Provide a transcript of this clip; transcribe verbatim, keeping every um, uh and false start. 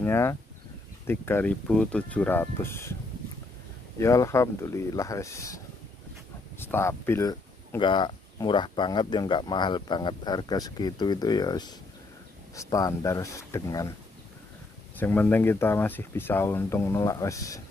tiga ribu tujuh ratus. Ya alhamdulillah wes stabil, nggak murah banget ya nggak mahal banget, harga segitu itu ya standar. Dengan yang penting kita masih bisa untung nolak wes.